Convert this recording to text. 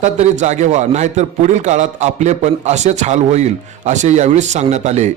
आता तरी जागे व्हा, नाहीतर पुढील काळात आपले पण असेच हाल होईल, असे यावेळी सांगण्यात आले.